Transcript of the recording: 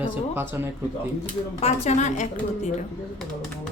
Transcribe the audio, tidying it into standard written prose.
আছে 5 আনা 1 রত্তি। 5 আনা 1 রত্তিটা।